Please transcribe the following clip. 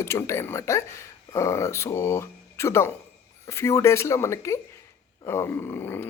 వచ్చి ఉంటాయి అన్నమాట. సో చూద్దాం, ఫ్యూ డేస్లో మనకి.